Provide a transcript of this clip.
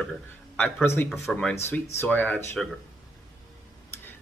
I personally prefer mine sweet, so I add sugar.